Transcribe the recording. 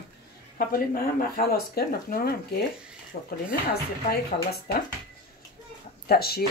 هبلي ما خلاص كان نكنو امكي وقلنا أصدقائي خلصت تقشير.